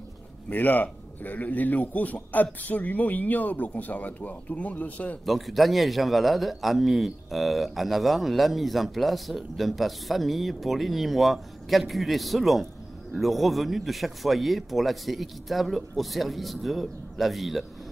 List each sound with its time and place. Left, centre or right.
0.5 s a man's voice: left
5.2 s a man's voice: centre